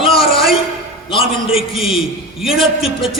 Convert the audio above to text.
வரலாறாய் நாம் இன்றைக்கு ஈழத்து பிரச்சனை.